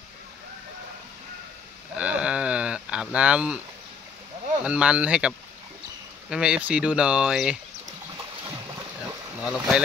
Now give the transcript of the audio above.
อาบน้ำมันๆให้กับ แม่ๆ FC ดูหน่อย ครับนอนลงไป